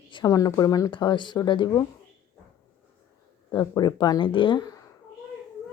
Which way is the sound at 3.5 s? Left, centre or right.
Centre.